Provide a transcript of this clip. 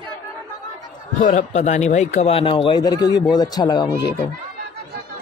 और अब पता नहीं भाई कब आना होगा इधर, क्योंकि बहुत अच्छा लगा मुझे तो।